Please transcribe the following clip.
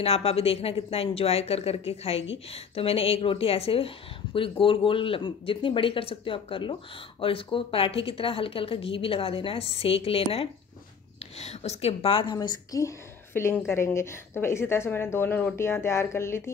आप अभी देखना कितना एंजॉय कर करके खाएगी। तो मैंने एक रोटी ऐसे पूरी गोल गोल जितनी बड़ी कर सकते हो आप कर लो, और इसको पराठे की तरह हल्का हल्का घी भी लगा देना है, सेक लेना है। उसके बाद हम इसकी फिलिंग करेंगे। तो इसी तरह से मैंने दोनों रोटियां तैयार कर ली थी।